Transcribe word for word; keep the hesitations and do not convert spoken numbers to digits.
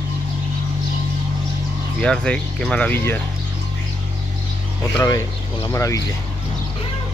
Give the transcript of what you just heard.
Fijarse qué maravilla. Otra vez con la maravilla.